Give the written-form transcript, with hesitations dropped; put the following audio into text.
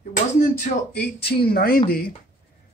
It wasn't until 1890